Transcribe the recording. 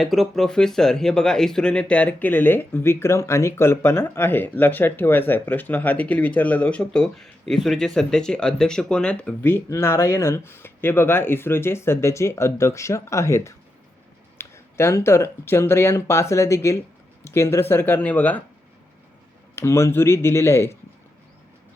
Microprocessor हे बघा इस्रोने तयार केलेले विक्रम आणि कल्पना आहे. लक्षात ठेवायचं आहे. प्रश्न हा देखील विचारला जाऊ शकतो. इस्रोचे सध्याचे अध्यक्ष कोण आहेत? व्ही नारायणन हे बघा इस्रोचे सध्याचे अध्यक्ष आहेत. त्यानंतर चंद्रयान 5ला देखील केंद्र सरकारने बघा मंजुरी दिलेली आहे.